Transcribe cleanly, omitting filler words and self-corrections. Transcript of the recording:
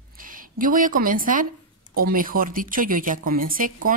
Yo voy a comenzar, o mejor dicho, yo ya comencé con